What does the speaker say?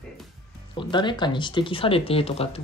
誰かに指摘されてとかって。